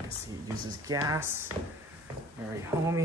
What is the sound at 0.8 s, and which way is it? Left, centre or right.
Speech, centre.